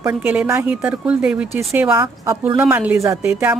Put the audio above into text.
केले नाही तर कुलदेवीची सेवा अपूर्ण मानली जाते.